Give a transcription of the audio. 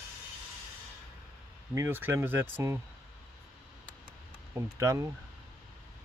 Minusklemme setzen und dann